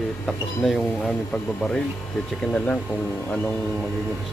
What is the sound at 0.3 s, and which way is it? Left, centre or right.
Speech, centre.